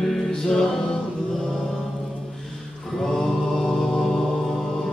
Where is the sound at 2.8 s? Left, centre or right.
Centre.